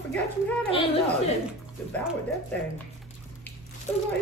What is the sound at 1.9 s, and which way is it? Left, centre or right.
Speech, centre.